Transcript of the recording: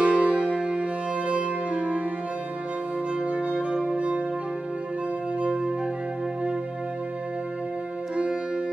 (no speech)